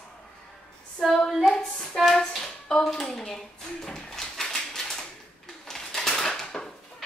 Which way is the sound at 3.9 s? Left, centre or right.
Centre.